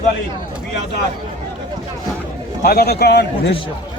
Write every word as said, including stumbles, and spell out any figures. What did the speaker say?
দুই হাজার। হয় কতক্ষণ?